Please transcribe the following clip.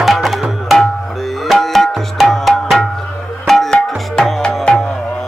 Hare Hare Krishna, Hare Krishna.